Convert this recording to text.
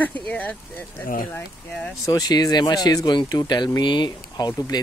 Yeah, if you like, yeah. So she is Emma. She is going to tell me how to play.